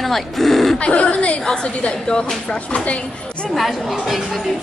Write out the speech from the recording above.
And I'm like, I hate when they also do that go home freshman thing. I can imagine you being the new